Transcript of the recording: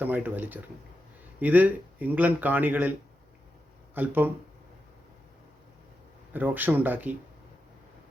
ശക്തമായിട്ട് വലിച്ചെറിഞ്ഞു. ഇത് ഇംഗ്ലണ്ട് കാണികളിൽ അല്പം രോക്ഷമുണ്ടാക്കി.